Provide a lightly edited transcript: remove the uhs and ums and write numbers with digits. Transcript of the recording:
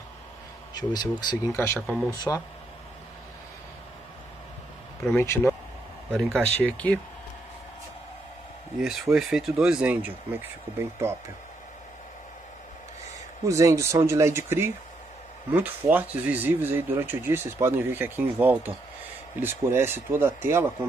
Deixa eu ver se eu vou conseguir encaixar com a mão só. Provavelmente não. Agora encaixei aqui. E esse foi o efeito dos End, como é que ficou bem top. Os End são de LED Cree, muito fortes, visíveis aí durante o dia. Vocês podem ver que aqui em volta, ó, ele escurece toda a tela.